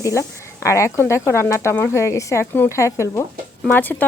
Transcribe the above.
দিলাম। আর এখন দেখো রান্নাটা আমার হয়ে গেছে, এখন উঠায় ফেলবো। মাছের।